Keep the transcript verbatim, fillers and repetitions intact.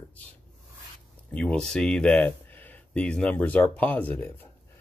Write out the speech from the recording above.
You will see that these numbers are positive.